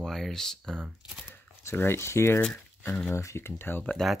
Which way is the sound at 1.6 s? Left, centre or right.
Left.